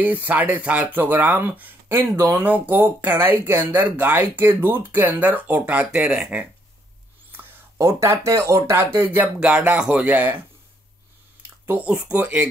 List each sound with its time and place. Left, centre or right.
0.0 s speech: right
5.9 s speech: centre
7.3 s a sound: right
7.8 s speech: right
9.4 s speech: centre
11.8 s speech: centre